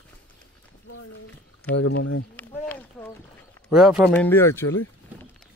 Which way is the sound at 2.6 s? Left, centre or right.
Centre.